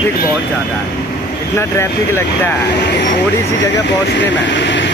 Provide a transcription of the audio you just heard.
बहुत ज़्यादा है, इतना ट्रैफिक लगता है कि थोड़ी सी जगह पहुंचने में।